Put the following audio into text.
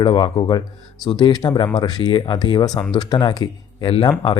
വാക്കുകൾ സുതീക്ഷ്ണ ബ്രഹ്മർഷിയെ അതീവ സന്തുഷ്ടനാക്കി. എല്ലാം.